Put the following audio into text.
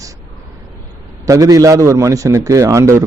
தகுதி இல்லாத ஒரு மனுஷனுக்கு ஆண்டவர்.